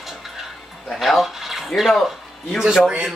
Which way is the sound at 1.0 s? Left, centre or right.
Centre.